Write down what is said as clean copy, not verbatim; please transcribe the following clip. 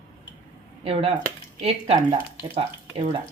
एवढा एक कांदा, हे पहा एवढा.